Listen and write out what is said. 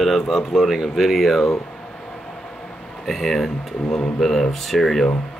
Bit of uploading a video and a little bit of cereal.